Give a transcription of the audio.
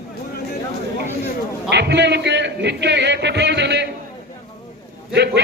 আপোনালোকে নিশ্চয় এই কথাও জানে যে।